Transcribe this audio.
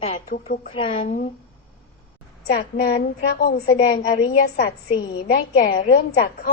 8 ทุกๆครั้ง จากนั้นพระองค์แสดงอริยสัจสี่ได้แก่เริ่มจากข้อ